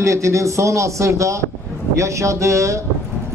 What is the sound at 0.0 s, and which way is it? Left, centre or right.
A man's voice, right.